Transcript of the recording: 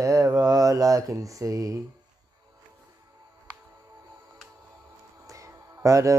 All I can see. I don't.